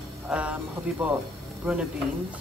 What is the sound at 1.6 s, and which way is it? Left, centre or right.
Speech, centre.